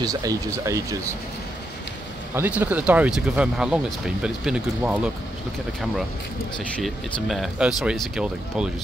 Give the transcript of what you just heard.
Ages, ages. I need to look at the diary to confirm how long it's been, but it's been a good while. Look, look at the camera. I say she, it's a mare. Oh, sorry, it's a gelding. Apologies.